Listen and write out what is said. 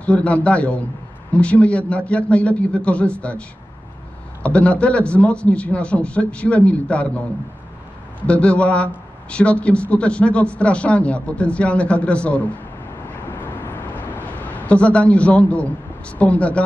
Który nam dają, musimy jednak jak najlepiej wykorzystać, aby na tyle wzmocnić naszą siłę militarną, by była środkiem skutecznego odstraszania potencjalnych agresorów. To zadanie rządu wspomagane.